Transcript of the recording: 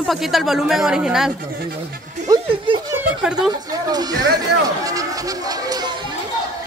Un poquito el volumen original. Uy, uy, uy, perdón.